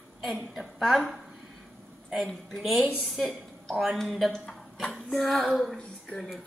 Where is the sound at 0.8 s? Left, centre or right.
Centre.